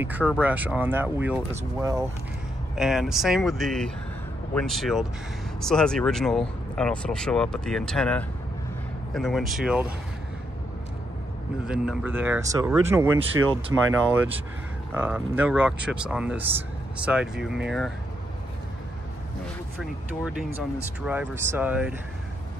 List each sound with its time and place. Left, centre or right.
0.0 s speech: centre
11.6 s speech: centre
15.0 s speech: centre
19.8 s speech: centre